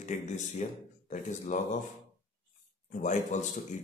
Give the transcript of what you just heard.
Take this here, that is log of y equals to e.